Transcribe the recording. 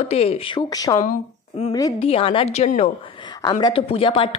সুখ সমৃদ্ধি আনার জন্য আমরা তো পূজা পাঠ।